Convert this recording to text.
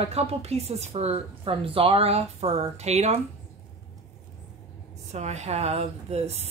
A couple pieces from Zara for Taytum. So I have this